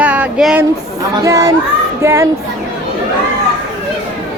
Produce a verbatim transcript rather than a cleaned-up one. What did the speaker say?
Games, games, games.